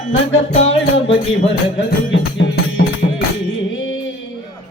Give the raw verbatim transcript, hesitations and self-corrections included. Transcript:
ನಗತಾಳ ಮನಿ ಹೊರಗ ನುಗ್ಗಿಸಿ.